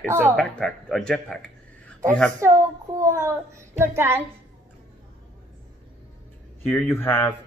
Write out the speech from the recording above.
It's a backpack, a jetpack. That's so cool. Look, guys. Here you have